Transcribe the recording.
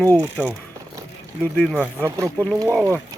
Ноутів людина запропонувала.